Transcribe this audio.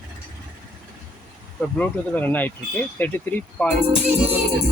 இப்போ ப்ளூடூத்தில் ரன் ஆகிட்டுருக்கு. 33.4.